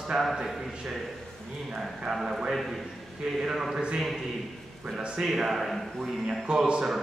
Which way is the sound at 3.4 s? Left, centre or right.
Centre.